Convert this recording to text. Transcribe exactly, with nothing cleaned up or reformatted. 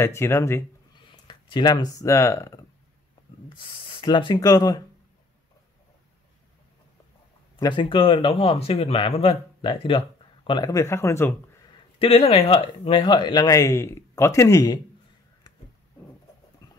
Chỉ làm gì? Chỉ làm uh, làm sinh cơ thôi, làm sinh cơ, đóng hòm, siêu huyệt mã vân vân. Đấy thì được. Còn lại các việc khác không nên dùng. Tiếp đến là ngày Hợi. Ngày Hợi là ngày có thiên hỷ.